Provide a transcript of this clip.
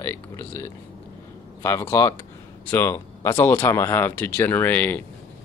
Like, what is it? 5 o'clock? So that's all the time I have to generate.